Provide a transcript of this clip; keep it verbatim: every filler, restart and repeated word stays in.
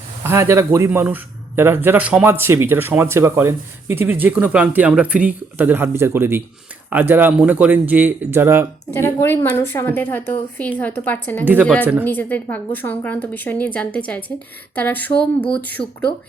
হ্যাঁ, যারা গরিব মানুষ, যারা যারা সমাজসেবী, যারা সমাজসেবা করেন, পৃথিবীর যে কোনো প্রান্তে আমরা ফ্রি তাদের হাত বিচার করে দিই। আর যারা মনে করেন যে যারা যারা গরিব মানুষ, আমাদের হয়তো ফিজ হয়তো পারছে না, দিতে পারছে না। নিজেদের ভাগ্য সংক্রান্ত বিষয় নিয়ে জানতে চাইছেন, তারা সোম, বুধ, শুক্র।